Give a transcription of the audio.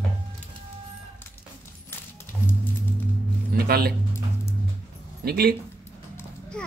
निकाल ले, निकली।